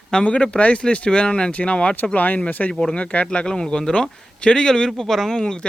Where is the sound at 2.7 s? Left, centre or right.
Centre.